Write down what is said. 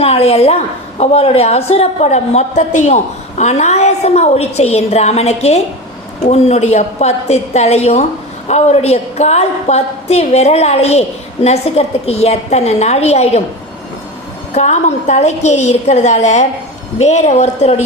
எல்லாம் அவளுடைய அசுரப்படம் மொத்தத்தையும் அனாயாசமாக ஒழிச்ச என் ராமனுக்கு உன்னுடைய 10 தலையும் அவருடைய கால் 10 விரலாலேயே நசுக்கிறதுக்கு எத்தனை நாழி ஆயிடும். காமம் தலைக்கேறி இருக்கிறதால வேற ஒருத்தருடைய